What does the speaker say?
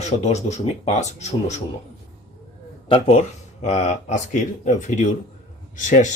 510.500। তারপর আজকের ভিডিওর শেষ।